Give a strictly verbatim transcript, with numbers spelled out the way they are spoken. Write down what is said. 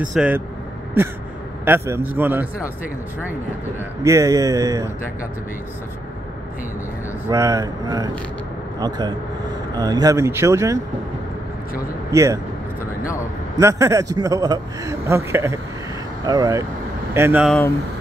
Just said, F it, I'm just gonna. Like I said, I was taking the train after that. Yeah, yeah, yeah, yeah. But that got to be such a pain in the ass. Right, right. Okay. Uh, you have any children? Children? Yeah. Not that I know of. Not that you know of. Okay. All right. And um.